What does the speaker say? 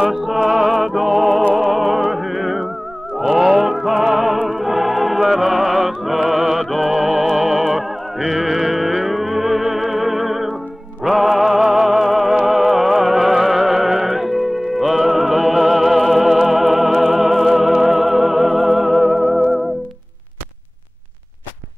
Us adore him. Oh, come, let us adore him. Christ the Lord.